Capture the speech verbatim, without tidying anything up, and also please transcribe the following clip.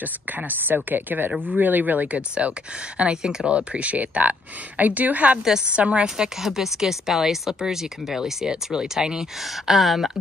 Just kind of soak it, give it a really, really good soak. And I think it'll appreciate that. I do have this Summerific Hibiscus Ballet Slippers. You can barely see it. It's really tiny. Um,